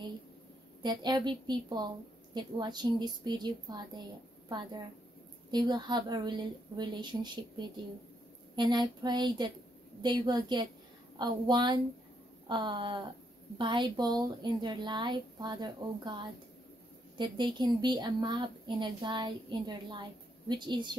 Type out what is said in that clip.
That every people that watching this video, Father, they will have a relationship with you. And I pray that they will get one Bible in their life, Father, oh God, that they can be a map and a guide in their life, which is